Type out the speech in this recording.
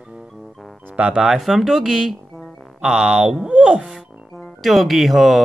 It's bye-bye from Duggee. Ah, woof! Duggee ho!